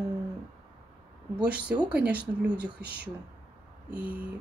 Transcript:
Больше всего, конечно, в людях ищу. И